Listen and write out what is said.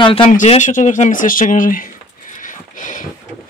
Ale tam gdzie Jasiu, to tam jest jeszcze gorzej.